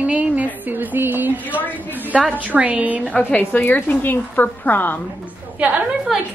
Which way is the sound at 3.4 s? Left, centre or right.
Left.